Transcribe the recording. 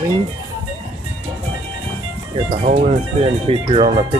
Got the hole in the spin feature on the